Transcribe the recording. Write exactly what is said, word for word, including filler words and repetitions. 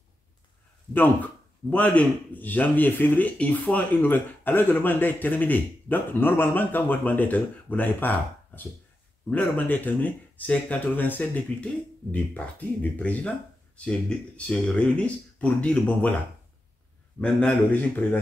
Donc, mois de janvier, février, ils font une nouvelle. Alors que le mandat est terminé. Donc, normalement, quand votre mandat est terminé, vous n'avez pas. Leur mandat est terminé, c'est quatre-vingt-sept députés du parti, du président, se, se réunissent pour dire, bon voilà, maintenant le régime présidentiel.